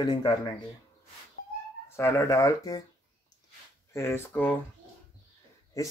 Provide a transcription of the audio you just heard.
Filling कर लेंगे। मसाला डाल के फिर इसको इस।